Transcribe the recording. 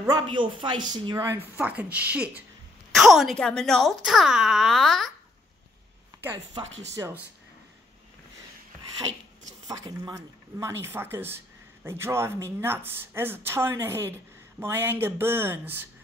Rub your face in your own fucking shit. Konica Minolta! Go fuck yourselves. I hate fucking money fuckers. They drive me nuts. As a tonerhead, my anger burns.